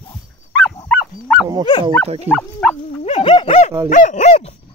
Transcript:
Vou mostrar outra aqui. Tá ali.